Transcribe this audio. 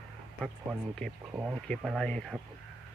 พักผ่อนเก็บของเก็บอะไรครับ